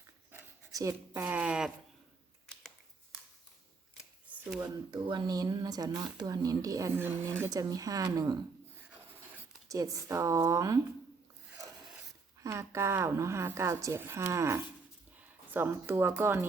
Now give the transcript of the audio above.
78ส่วนตัวเน้นนะจ๊ะเนาะตัวเน้นที่แอดมินเน้นก็จะมี51 72 59เนาะ59 75สองตัวก็เ